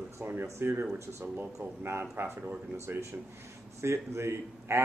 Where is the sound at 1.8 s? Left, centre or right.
Right.